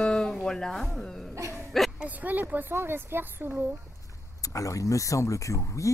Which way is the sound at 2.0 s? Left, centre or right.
Right.